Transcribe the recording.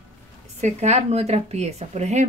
secar nuestras piezas. Por ejemplo,